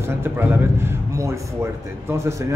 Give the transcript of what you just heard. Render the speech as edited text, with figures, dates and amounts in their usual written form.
Pero a la vez muy fuerte. Entonces, señor.